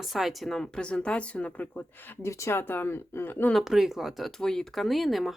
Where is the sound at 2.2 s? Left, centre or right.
Left.